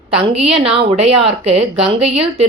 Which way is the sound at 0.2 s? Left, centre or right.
Right.